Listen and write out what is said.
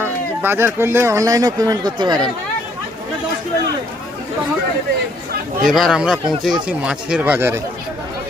বাজার করলে অনলাইনেও পেমেন্ট করতে পারেন। এবার আমরা পৌঁছে গেছি মাছের বাজারে।